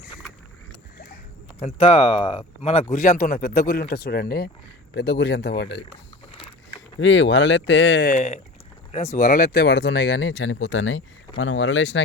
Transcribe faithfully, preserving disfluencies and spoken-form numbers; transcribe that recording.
ఎంత మన గురి అంత ఉన్నది, పెద్ద గురి ఉంటుంది చూడండి, పెద్ద గురి అంత పడ్డది. ఇవి వలలెత్తే ఫ్రెండ్స్, వలలెత్తే పడుతున్నాయి కానీ చనిపోతున్నాయి. మనం వలలేసిన.